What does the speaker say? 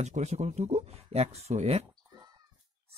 করেছে কতটুকু? 100 এর।